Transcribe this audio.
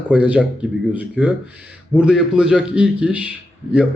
Koyacak gibi gözüküyor. Burada yapılacak ilk iş,